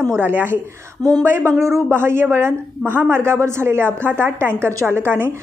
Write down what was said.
समोर आले आहे. मुंबई बंगळुरू बाह्यवळण महामार्गावर झालेल्या अपघातात टँकर चालकाने